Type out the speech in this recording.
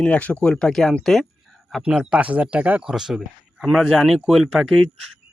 100 কোয়েল পাখি আনতে আপনার 5,000 টাকা খরচ হবে। আমরা জানি কোয়েল পাখি।